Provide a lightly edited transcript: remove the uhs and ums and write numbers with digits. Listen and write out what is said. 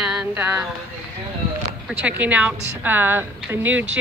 And we're checking out the new